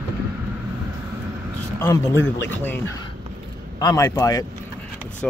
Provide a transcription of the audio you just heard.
Just unbelievably clean. I might buy it. It's so